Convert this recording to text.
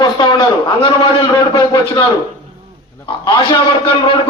వస్తా ఉన్నారు, అంగన్వాడీలు రోడ్డు పైకి వచ్చినారు, ఆశా వర్కర్లు రోడ్డు.